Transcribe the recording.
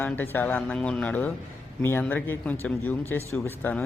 అంటే చాలా అందంగా ఉన్నాడు. మీ అందరికీ కొంచెం జూమ్ చేసి చూపిస్తాను.